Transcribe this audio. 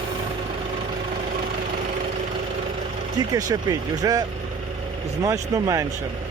Тільки шипить, вже значно менше.